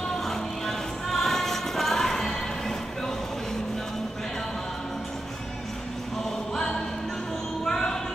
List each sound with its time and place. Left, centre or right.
0.2 s music: centre
6.5 s choir: centre
7.6 s a sound: centre